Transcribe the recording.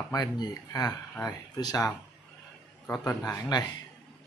Máy in nhiệt ha. Đây, phía sau có tên hãng đây.